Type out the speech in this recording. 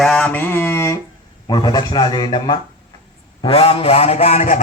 మూడు ప్రదక్షిణాలు చేయండి అమ్మా. ఓం యాని కాని.